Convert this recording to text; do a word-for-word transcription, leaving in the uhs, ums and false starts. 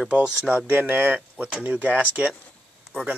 They're both snugged in there with the new gasket. We're gonna